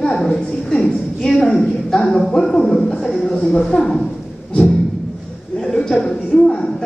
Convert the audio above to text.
Claro, existen, existieron, están los cuerpos, lo que pasa es que no los encontramos. La lucha continúa.